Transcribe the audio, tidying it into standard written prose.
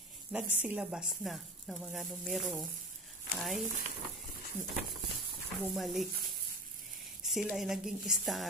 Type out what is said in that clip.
Nagsilabas na ng mga numero ay bumalik. Sila ay naging star.